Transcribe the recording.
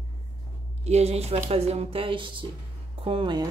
E a gente vai fazer um teste com